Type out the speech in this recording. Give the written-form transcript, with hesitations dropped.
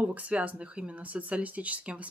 Связанных именно с социалистическим